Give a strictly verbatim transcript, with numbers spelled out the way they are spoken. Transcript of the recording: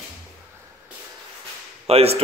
Those